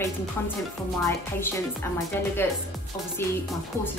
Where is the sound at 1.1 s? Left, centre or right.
Centre.